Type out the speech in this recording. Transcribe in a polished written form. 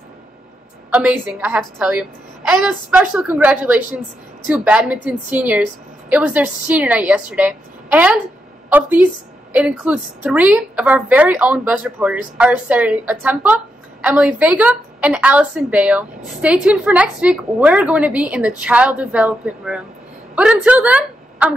Amazing, I have to tell you. And a special congratulations to badminton seniors. It was their senior night yesterday. And of these, it includes three of our very own Buzz reporters, Araceli Atempa, Emily Vega, and Allison Bayo. Stay tuned for next week. We're going to be in the child development room. But until then, I'm